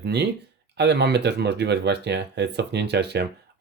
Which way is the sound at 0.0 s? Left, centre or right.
Right.